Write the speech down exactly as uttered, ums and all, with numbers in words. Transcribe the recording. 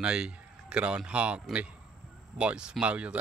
នៃក្រនហកនេះបោចស្មៅយកទៅ។